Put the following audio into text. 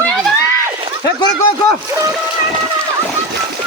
এ করে কো কো।